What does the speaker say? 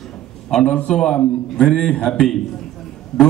And also I'm very happy.